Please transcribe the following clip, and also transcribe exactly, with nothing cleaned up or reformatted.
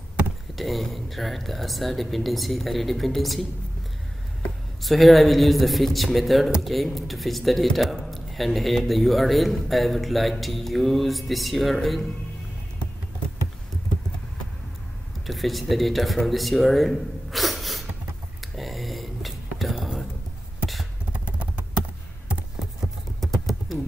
And write the A S A dependency array dependency. So here I will use the fetch method, okay, to fetch the data, and here the U R L. I would like to use this U R L to fetch the data from this U R L, and dot.